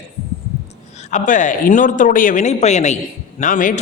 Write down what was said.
அப்போ இன்னொருத்தருடைய வினை பயனை நாம்